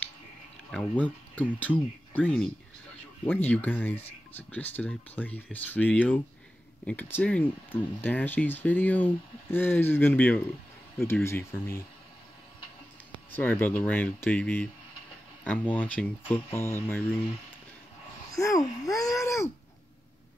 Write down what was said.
Now welcome to Granny. One of you guys suggested I play this video, and considering from Dashie's video, this is gonna be a doozy for me. Sorry about the random TV. I'm watching football in my room. No, further ado.